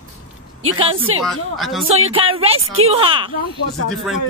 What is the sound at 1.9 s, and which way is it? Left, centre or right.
Speech, centre.